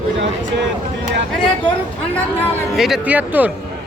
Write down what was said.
এইটা 73।